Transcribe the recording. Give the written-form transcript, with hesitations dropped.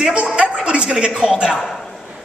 Example, everybody's gonna get called out.